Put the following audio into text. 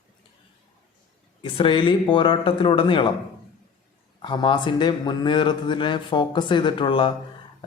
Israeli പോരാട്ടത്തിലുടനീളം ഹമാസിന്റെ മുൻ നേതൃത്വത്തിനെ focus ചെയ്തിട്ടുള്ള